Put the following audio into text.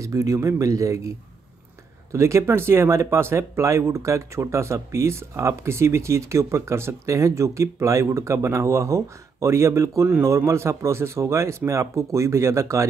इस वीडियो में मिल जाएगी। तो देखिए फ्रेंड्स, ये हमारे पास है प्लाईवुड का एक छोटा सा पीस। आप किसी भी चीज़ के ऊपर कर सकते हैं जो कि प्लाईवुड का बना हुआ हो, और यह बिल्कुल नॉर्मल सा प्रोसेस होगा। इसमें आपको कोई भी ज़्यादा।